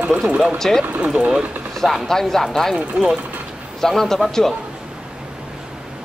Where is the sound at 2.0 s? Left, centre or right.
Centre.